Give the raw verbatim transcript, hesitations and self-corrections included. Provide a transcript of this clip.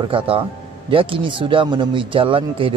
Berkata, dia kini sudah menemui jalan kehidupan.